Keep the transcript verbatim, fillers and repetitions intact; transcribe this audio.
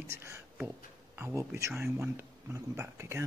But I will be trying one when I come back again.